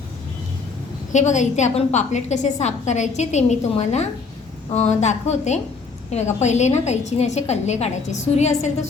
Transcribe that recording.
हे बघा, इथे आपण पापलेट कसे साफ करायचे ते मी तुम्हाला दाखवते. हे बघा, पहिले ना कैचीने असे कल्ले काढायचे. सुरी असेल तर.